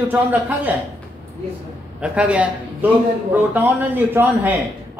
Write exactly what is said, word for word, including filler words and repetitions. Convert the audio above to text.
Neutron रखा गया है, रखा गया है, तो प्रोटॉन और न्यूट्रॉन है।